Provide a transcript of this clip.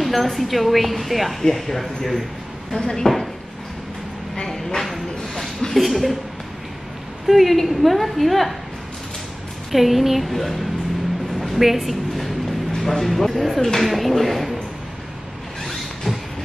Galaxy JW gitu ya? Iya, Galaxy JW. Gak usah. Lu ngambil. Tuh unik banget gila. Kayak gini. Basic. Ini suruh yang ini.